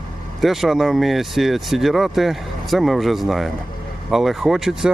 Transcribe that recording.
Те, що вона вміє сіяти сидерати, це ми вже знаємо. Але хочеться.